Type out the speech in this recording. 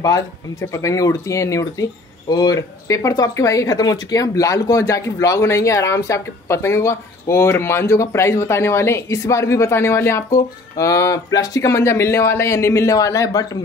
बाद हमसे पतंगें उड़ती हैं नहीं उड़ती। और पेपर तो आपके भाई के ख़त्म हो चुके हैं, हम लाल को जाके व्लॉग बनाएंगे आराम से आपके पतंगों का और मांझों का प्राइस बताने वाले हैं। इस बार भी बताने वाले हैं आपको प्लास्टिक का मांझा मिलने वाला है या नहीं मिलने वाला है, बट।